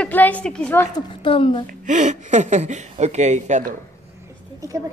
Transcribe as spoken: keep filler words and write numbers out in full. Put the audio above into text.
Een klein stukje zwart op de tanden. Oké, ga door. Ik heb een